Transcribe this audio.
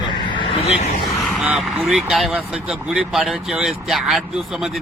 म्हणजे पूर्वी काय असायचं, गुढीपाडव्याच्या वेळेस त्या 8 दिवसामध्ये.